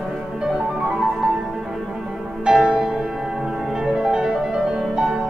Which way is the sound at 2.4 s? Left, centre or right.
Centre.